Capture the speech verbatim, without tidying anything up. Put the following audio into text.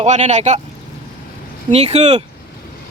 ว่าแนวใดก็ นี่คือ